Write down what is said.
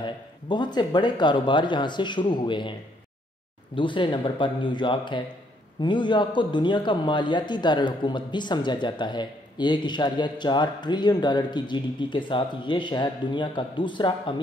है। बहुत से बड़े कारोबार यहाँ से शुरू हुए हैं। दूसरे नंबर पर न्यूयॉर्क है। न्यूयॉर्क को दुनिया का मालियाती दारुल हुकूमत भी समझा जाता है। 1.4 ट्रिलियन डॉलर की जीडीपी के साथ ये शहर दुनिया का दूसरा।